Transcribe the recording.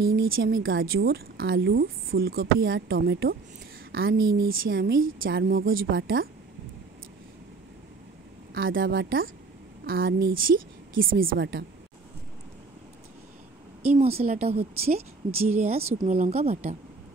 নিয়ে নিয়েছি আমি গাজর, আলু, ফুলকপি আর টমেটো। আর নিয়ে নিয়েছি আমি চারমগজ বাটা, আদা বাটা, আর নিয়েছি কিশমিশ বাটা। এই মশলাটা হচ্ছে জিরে আর শুকনো লঙ্কা বাটা।